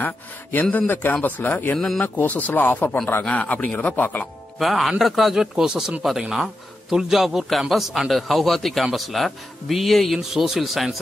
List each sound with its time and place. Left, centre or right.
0.0 s speech: left
1.8 s speech: centre
2.1 s speech: left
4.6 s a man's voice: centre